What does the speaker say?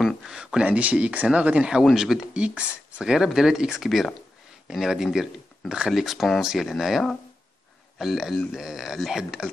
كون عندي شي x هنا، غادي نحاول نجبد x صغيرة بدلالة X كبيرة. يعني غادي ندخل l'exponentielle هنايا على الحد.